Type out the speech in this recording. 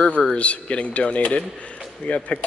Servers getting donated. We got picked